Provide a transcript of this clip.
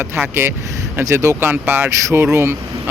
থাকে, যে দোকানপাট, শোরুম।